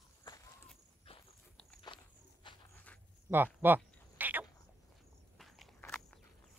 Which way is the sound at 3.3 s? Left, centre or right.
Centre.